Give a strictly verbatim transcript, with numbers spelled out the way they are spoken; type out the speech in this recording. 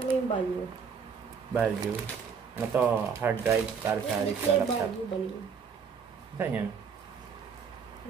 Ano yung value? Value. Ano to? Hard drive para sa dito sa laptop. Value, value. Saan yan?